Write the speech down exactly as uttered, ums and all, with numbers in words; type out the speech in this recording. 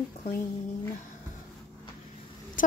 Clean.